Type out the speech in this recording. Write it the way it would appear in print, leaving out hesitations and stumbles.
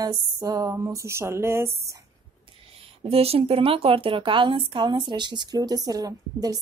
Mūsų šalis. 21 korta yra kalnas. Kalnas reiškia kliūtis ir dėl.